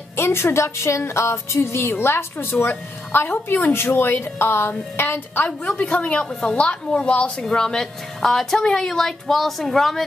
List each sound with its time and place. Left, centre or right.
0.1 s a woman's voice: left
5.4 s a woman's voice: left
7.4 s a woman's voice: centre